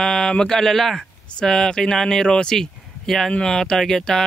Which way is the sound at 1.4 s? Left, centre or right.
Centre.